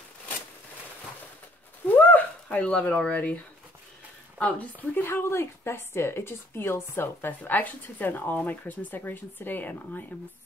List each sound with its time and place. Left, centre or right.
1.9 s a sound: left
4.4 s speech: left
5.0 s a woman's voice: left